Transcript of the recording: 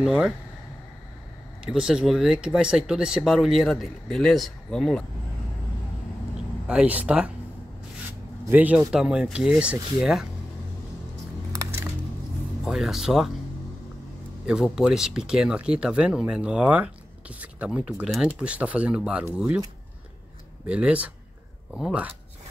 Menor. E vocês vão ver que vai sair toda esse barulheira dele, beleza? Vamos lá. Aí está. Veja o tamanho que esse aqui é. Olha só. Eu vou pôr esse pequeno aqui, tá vendo? O menor, que esse aqui tá muito grande, por isso tá fazendo barulho. Beleza? Vamos lá.